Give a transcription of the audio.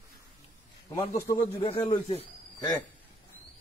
তোমার দস্তখত জুড়ে খেয়ে লইছে। হ্যাঁ।